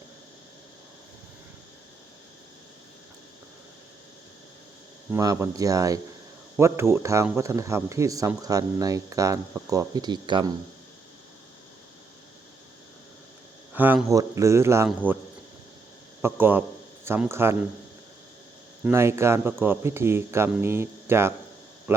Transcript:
มาบรรยาย วัตถุทางวัฒนธรรมที่สำคัญในการประกอบพิธีกรรม ฮางหดหรือลางหด ประกอบสำคัญในการประกอบพิธีกรรมนี้จาก